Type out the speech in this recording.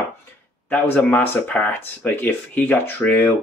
That was a massive part. Like, if he got through,